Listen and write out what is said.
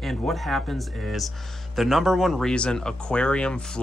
And what happens is the number one reason aquarium